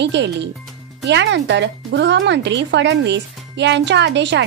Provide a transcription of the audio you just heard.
केली. यानंतर गृहमंत्री फडणवीस यांच्या आदेशाने.